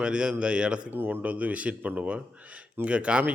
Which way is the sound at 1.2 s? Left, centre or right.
Right.